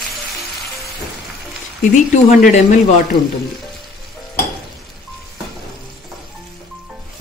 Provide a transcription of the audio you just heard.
ఇది 200 ml water ఉంటుంది.